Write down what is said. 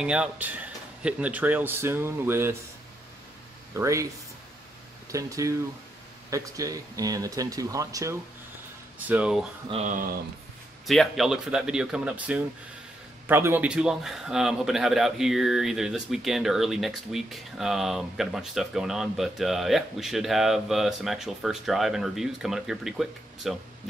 Out hitting the trails soon with the Wraith, the 10.2 XJ, and the 10.2 Honcho. So yeah, y'all look for that video coming up soon. Probably won't be too long. I'm hoping to have it out here either this weekend or early next week. Got a bunch of stuff going on, but yeah, we should have some actual first drive and reviews coming up here pretty quick. So.